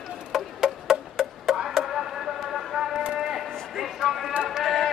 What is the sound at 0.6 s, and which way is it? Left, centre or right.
Music, centre.